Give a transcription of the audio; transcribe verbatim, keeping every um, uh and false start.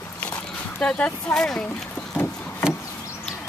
That, that's tiring.